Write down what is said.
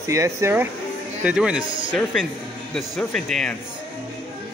See that, Sarah? They're doing the surfing dance.